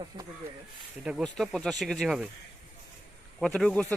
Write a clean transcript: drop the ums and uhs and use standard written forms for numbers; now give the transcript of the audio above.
এটা গোস্ত 85 কেজি হবে। কতটুকু গোস্ত?